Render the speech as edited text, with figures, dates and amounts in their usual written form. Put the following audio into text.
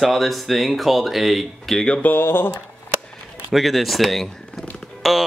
Saw this thing called a Gigaball. Look at this thing.